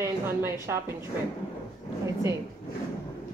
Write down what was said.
On my shopping trip, I think.